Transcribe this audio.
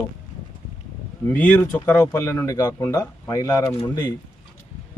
మీరు చుక్కరావుపల్లి నుండి కాకుండా మైలారం నుండి.